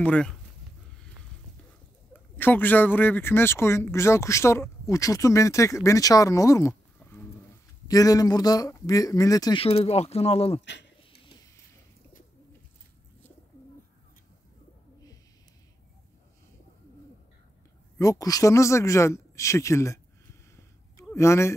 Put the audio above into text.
Buraya. Çok güzel buraya bir kümes koyun. Güzel kuşlar uçurtun, beni çağırın, olur mu? Gelelim burada bir milletin şöyle bir aklını alalım. Yok, kuşlarınız da güzel şekilli. Yani.